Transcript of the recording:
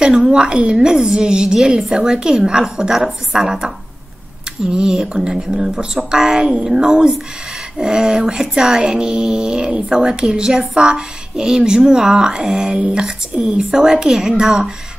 كان هو المزج ديال الفواكه مع الخضر في السلطة. يعني كنا نعملوا البرتقال، الموز، وحتى يعني الفواكه الجافة، يعني مجموعة الفواكه عندها.